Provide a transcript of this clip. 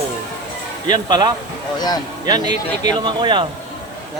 Yan pala. Oh, yan. Yan, 8 kilo man, kuya.